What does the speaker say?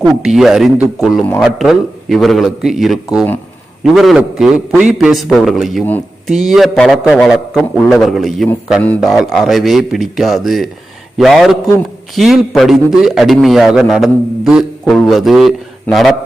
முன்கூட்டியே அறிந்து கொள்ளும் ஆற்றல் இவர்களுக்கு இருக்கும். இவர்களுக்கு பொய் பேசுபவர்களையும் தீய பழக்க வழக்கம் உள்ளவர்களையும் கண்டால் அறவே பிடிக்காது. யாருக்கும் கீழ்ப்படிந்து அடிமையாக நடந்து கொள்வது.